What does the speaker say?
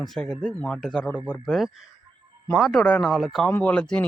சேர்க்கறது மாட்டுக்காரோட பொறுப்பு. மாட்டோட 4 காம்பு வளர்த்தி.